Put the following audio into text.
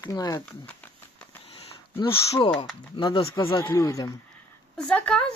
На это. Ну что, надо сказать людям. Заказ.